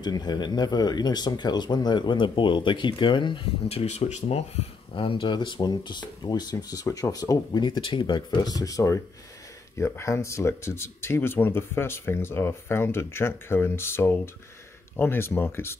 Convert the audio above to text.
In here, and it never, you know, some kettles when they're boiled, they keep going until you switch them off, and this one just always seems to switch off. So, oh, we need the tea bag first, so sorry. Yep, hand selected. Tea was one of the first things our founder Jack Cohen sold on his market.